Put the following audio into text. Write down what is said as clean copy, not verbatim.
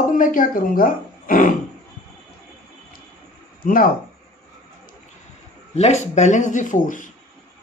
अब मैं क्या करूंगा, now let's balance the force.